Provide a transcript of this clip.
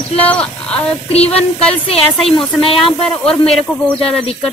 मतलब तकरीबन कल से ऐसा ही मौसम है यहाँ पर और मेरे को बहुत ज़्यादा दिक्कत।